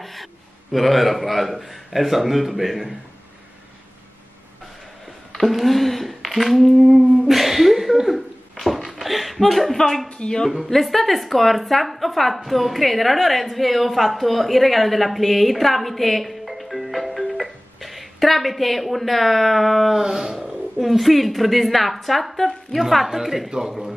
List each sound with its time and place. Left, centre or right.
0.0 s a man's voice: centre
5.4 s speech: centre
10.0 s speech: left
10.6 s a man's voice: centre